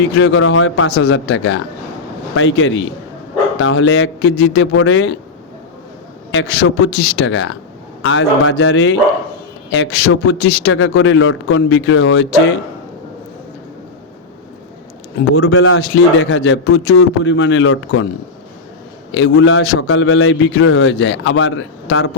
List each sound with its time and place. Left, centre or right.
0.2 s a man's voice: left
6.3 s a man's voice: left
15.2 s a man's voice: left
19.1 s a man's voice: left